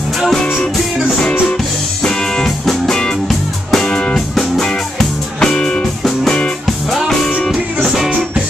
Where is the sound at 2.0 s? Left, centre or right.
Centre.